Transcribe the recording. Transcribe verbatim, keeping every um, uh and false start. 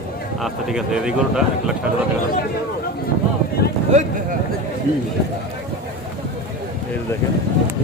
আচ্ছা ঠিক আছে, এই গরুটা এক লাখ ষাট হাজার টাকা যাচ্ছে। এই যে দেখেন।